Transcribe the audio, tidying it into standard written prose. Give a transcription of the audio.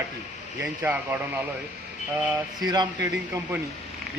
यांच्या गोडाऊन आलो आहे. Shriram trading company.